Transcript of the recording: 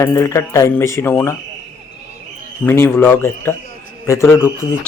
প্যান্ডেলটার time বেশি নেবো না, মিনি ব্লগ একটা। ভেতরে ঢুকতে দিচ্ছে।